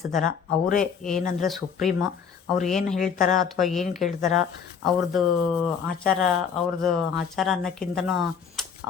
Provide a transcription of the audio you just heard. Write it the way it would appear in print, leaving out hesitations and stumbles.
ಅವರೇ ಏನಂದರೆ ಸುಪ್ರೀಮು. ಅವ್ರು ಏನು ಹೇಳ್ತಾರೆ ಅಥವಾ ಏನು ಕೇಳ್ತಾರೆ, ಅವ್ರದ್ದು ಆಚಾರ ಅನ್ನೋಕ್ಕಿಂತನೂ.